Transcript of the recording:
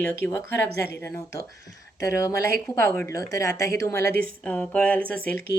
किंवा खराब झालेलं नव्हतं. तर मला हे खूप आवडलं. तर आता हे तुम्हाला कळालंच असेल की.